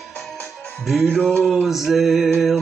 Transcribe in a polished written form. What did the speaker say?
Bulldozer.